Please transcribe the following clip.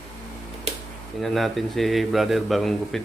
Tingnan natin si brother bagong gupit.